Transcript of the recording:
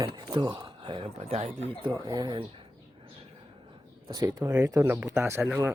Ito, ayan pa tayo dito. Ayan. Tapos ito, nabutasan na nga.